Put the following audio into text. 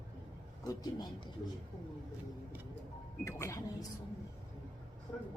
그거 뛰면 안 돼. 여기 하나 있었네.